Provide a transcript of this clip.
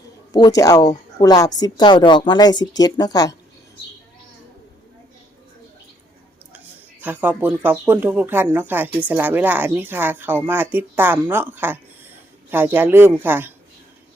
ปู่จะเอากุหลาบ19ดอกมาลัย17เนาะค่ะ ค่ะขอบบุญขอบคุณทุกๆท่านเนาะค่ะที่สละเวลาอันนี้ค่ะ เข้ามาติดตามเนาะค่ะ ค่ะอย่าลืมค่ะ